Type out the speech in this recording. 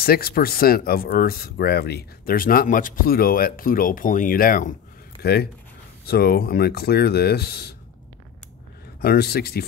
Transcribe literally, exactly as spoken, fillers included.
six percent of Earth's gravity. There's not much Pluto at Pluto pulling you down, okay? So I'm gonna clear this. one hundred sixty.